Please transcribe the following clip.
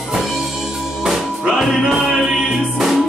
Friday night is.